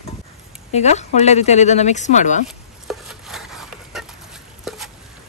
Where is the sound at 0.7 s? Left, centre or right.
Centre.